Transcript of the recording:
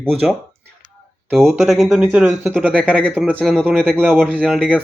বুঝো। তো উত্তরটা কিন্তু নিচে রয়েছে। তো ওটা দেখার আগে তোমরা চ্যানেল নতুন হয়ে থাকলে অবশ্যই চ্যানেলটিকে